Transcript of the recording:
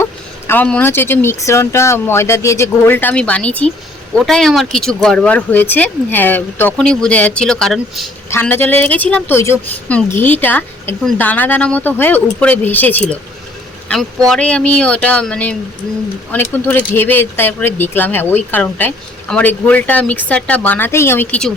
আমার মনে হচ্ছে যে মিশ্রণটা ময়দা দিয়ে যে ঘোলটা আমি বানিয়েছি ওটাই আমার কিছু গড়বড় হয়েছে। হ্যাঁ, তখনই বোঝা যাচ্ছিলো, কারণ ঠান্ডা জলে রেখেছিলাম তো ওই যে ঘিটা একদম দানা দানা মতো হয়ে উপরে ভেসেছিল। আমি পরে ওটা মানে অনেকক্ষণ ধরে ভেবে তারপরে দেখলাম, হ্যাঁ ওই কারণটায় আমার এই ঘোলটা মিক্সারটা বানাতেই আমি কিছু।